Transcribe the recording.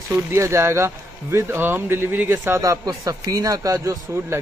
Suit दिया जाएगा with home delivery के साथ। आपको सफीना का जो सूट।